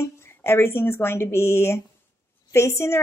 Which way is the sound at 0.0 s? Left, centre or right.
Left.